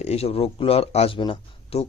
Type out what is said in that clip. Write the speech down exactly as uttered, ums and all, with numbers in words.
এইসব রোগগুলো আর আসবে না। তো।